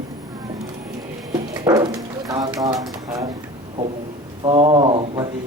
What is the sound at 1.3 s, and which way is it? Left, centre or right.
Bird, centre.